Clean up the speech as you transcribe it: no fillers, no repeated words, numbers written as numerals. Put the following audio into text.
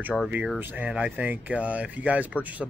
RVers, and I think if you guys purchase a